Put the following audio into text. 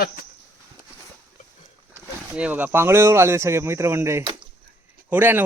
हे बघा, पांगळीवरून आले सगळे मित्रमंडळी. होड्या.